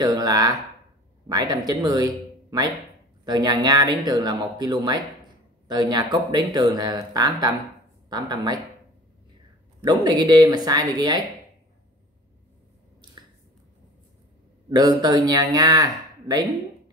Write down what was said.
Trường là 790 m, từ nhà Nga đến trường là 1 km, từ nhà Cúc đến trường là 800 m. Đúng thì ghi D mà sai thì ghi X. Đường từ nhà Nga đến